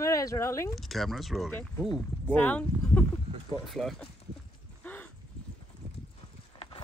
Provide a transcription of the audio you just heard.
Camera is rolling. Camera's rolling. Okay. Ooh, whoa. Sound. Butterfly.